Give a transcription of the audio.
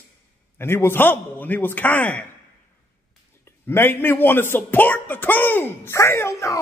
And he was humble and he was kind. Made me want to support the Coons. Hell no!